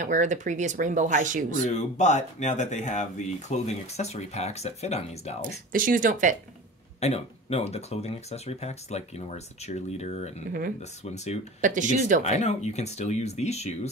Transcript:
Wear the previous Rainbow High shoes. True, but now that they have the clothing accessory packs that fit on these dolls. The shoes don't fit. I know. No, the clothing accessory packs, like, you know, where it's the cheerleader and the swimsuit. But the shoes don't fit. I know. You can still use these shoes.